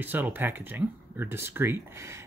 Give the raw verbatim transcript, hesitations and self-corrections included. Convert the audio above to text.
Subtle packaging, or discreet.